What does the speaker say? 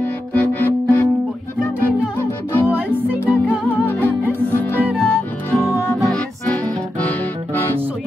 Voy caminando al Sinacana, esperando amanecer. Soy